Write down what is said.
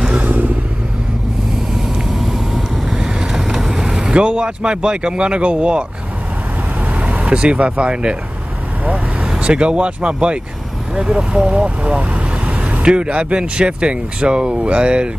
Go watch my bike. I'm going to go walk to see if I find it. What? So go watch my bike. Where did it fall off, bro? Dude, I've been shifting, so I